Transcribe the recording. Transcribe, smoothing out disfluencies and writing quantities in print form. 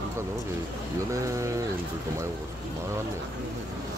일단 여기 연예인들도 많이 오고 많이 왔네요.